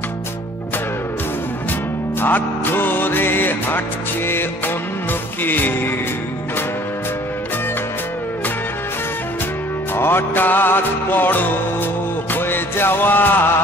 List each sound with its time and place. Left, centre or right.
2.2 s music: left
5.4 s music: left
9.9 s music: left